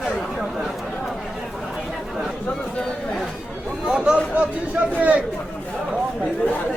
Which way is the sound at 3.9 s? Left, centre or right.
Centre.